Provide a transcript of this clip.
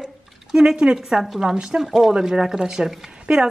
Yine Kinetic Sand kullanmıştım. O olabilir arkadaşlarım. Biraz.